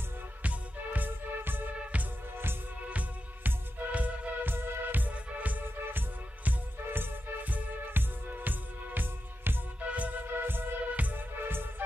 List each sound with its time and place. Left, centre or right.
0.4 s music: right